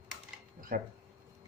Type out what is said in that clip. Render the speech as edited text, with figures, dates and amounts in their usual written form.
นะครับ